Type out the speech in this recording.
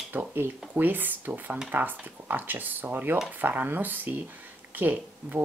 E questo fantastico accessorio faranno sì che voi